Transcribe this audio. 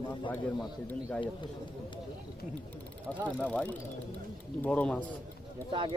মাছ আগের মাছ, এই জন্য গায়ে এত শক্ত। আসছে না ভাই, বড় মাছ।